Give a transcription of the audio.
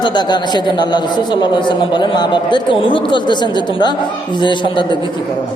দরকার। সেজন্য আল্লাহ রসুল সাল্লাহ সাল্লাম বলেন, মা বাপদেরকে অনুরোধ করতেছেন যে তোমরা নিজের সন্তানদেরকে কী করো না।